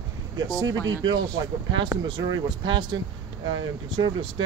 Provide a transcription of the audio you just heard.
Yet CBD bills like what passed in Missouri, what's passed in conservative states.